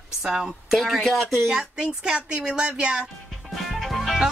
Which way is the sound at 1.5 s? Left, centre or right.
Centre.